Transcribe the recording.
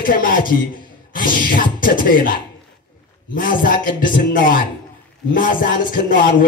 ከማኪ አሻተተ ይላል። ማዛ ቅድስናዋን ማዛ ንጽሕናዋን።